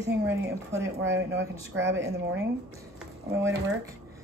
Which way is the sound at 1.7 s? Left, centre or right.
Right.